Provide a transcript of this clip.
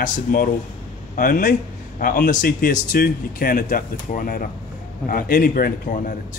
Acid model only. On the CPS2, you can adapt the chlorinator, any brand of chlorinator